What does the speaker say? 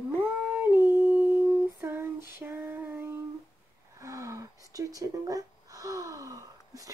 Morning sunshine. Stretch 하는 거야?